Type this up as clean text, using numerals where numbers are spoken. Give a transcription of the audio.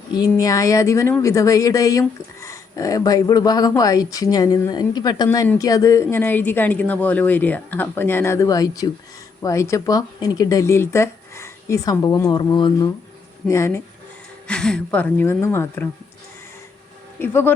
ഈ ന്യായാധിപനും വിധവയുടെയും ബൈബിൾ ഭാഗം വായിച്ചു ഞാനിന്ന്. എനിക്ക് പെട്ടെന്ന് എനിക്കത് ഇങ്ങനെ എഴുതി കാണിക്കുന്ന പോലെ വരിക. അപ്പോൾ ഞാനത് വായിച്ചു. വായിച്ചപ്പോൾ എനിക്ക് ഡൽഹിയിലത്തെ ഈ സംഭവം ഓർമ്മ വന്നു. ഞാൻ പറഞ്ഞുവെന്ന് മാത്രം. ഇപ്പോൾ.